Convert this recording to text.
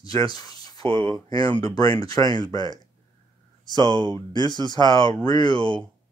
just for him to bring the change back. So this is how real